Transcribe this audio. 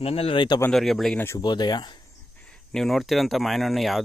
ನನ್ನೆಲ್ಲ ರೈತ ಬಂದವರಿಗೆ ಬೆಳಗಿನ ಶುಭೋದಯ. ನೀವು ನೋಡ್ತಿರೋಂಥ ಮಾವಿನ ಹಣ್ಣು ಯಾವುದು?